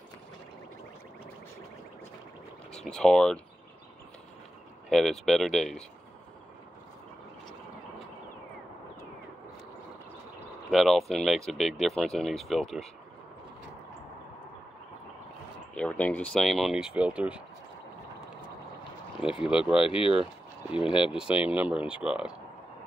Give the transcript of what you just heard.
This one's hard, had its better days. That often makes a big difference in these filters. Everything's the same on these filters. And if you look right here, they even have the same number inscribed.